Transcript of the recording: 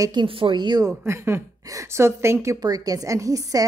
Making for you. So thank you, Perkins. And he said